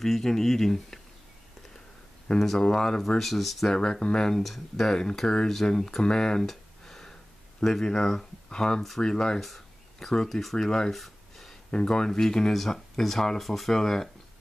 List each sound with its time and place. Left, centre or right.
0.0 s speech: centre
2.3 s speech: centre
2.6 s speech: centre
3.2 s speech: centre
3.7 s speech: centre
4.4 s speech: centre
6.0 s speech: centre
6.4 s a sound: centre
7.6 s speech: centre
8.5 s speech: left
10.9 s a sound: centre
11.7 s speech: centre